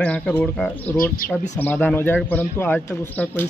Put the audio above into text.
यहाँ का रोड का भी समाधान हो जाएगा, परंतु आज तक उसका कोई।